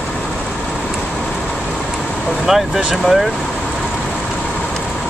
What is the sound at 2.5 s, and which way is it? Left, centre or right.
Speech, centre.